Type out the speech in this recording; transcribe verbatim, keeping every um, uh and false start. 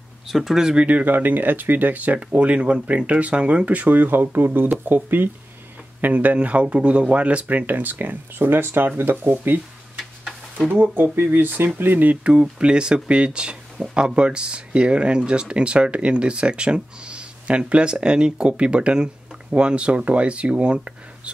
So today's video regarding H P DeskJet all-in-one printer. So I'm going to show you how to do the copy and then how to do the wireless print and scan. So let's start with the copy. To do a copy, we simply need to place a page upwards here and just insert in this section and press any copy button once or twice you want.